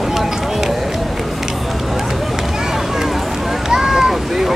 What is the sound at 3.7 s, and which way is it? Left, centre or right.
Boat, centre.